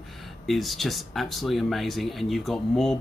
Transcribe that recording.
is just absolutely amazing, and you've got more